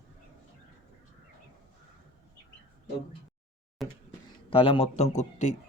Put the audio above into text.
തല മൊത്തം കുത്തി.